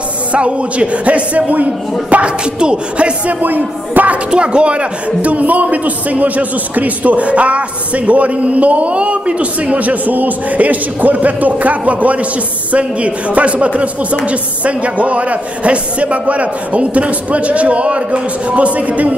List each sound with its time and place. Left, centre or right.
0.3 s a man's voice: right
3.3 s speech: right
4.3 s a man's voice: centre